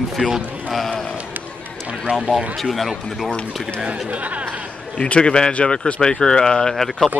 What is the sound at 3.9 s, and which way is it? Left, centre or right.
Speech, right.